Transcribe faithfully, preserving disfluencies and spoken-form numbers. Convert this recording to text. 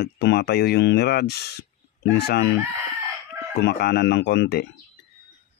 Tumatayo yung Mirage, minsan kumakanan ng konti.